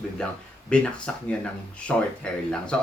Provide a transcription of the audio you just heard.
Biglang binaksak niya ng short hair lang. So,